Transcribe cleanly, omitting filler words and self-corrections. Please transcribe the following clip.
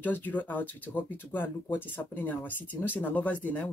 Just drew out with hubby to go and look what is happening in our city. You know, say na Lovers Day now.